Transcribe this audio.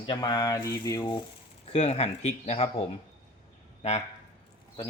จะมารีวิวเครื่องหั่นพริกนะครับผม นะ ตัว